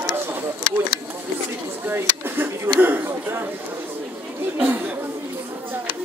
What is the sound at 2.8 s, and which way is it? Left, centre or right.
Chatter, right.